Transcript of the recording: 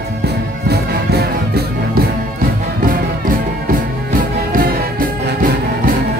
(no speech)